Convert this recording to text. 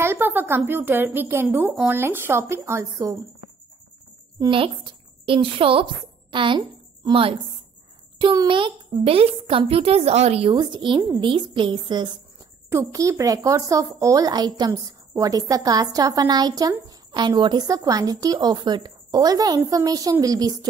Help of a computer, we can do online shopping also. Next, in shops and malls. To make bills, computers are used in these places. To keep records of all items, what is the cost of an item and what is the quantity of it. All the information will be stored.